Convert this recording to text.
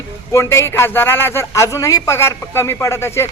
कोणत्याही खासदाराला जर अजूनही पगार कमी पडत असेल.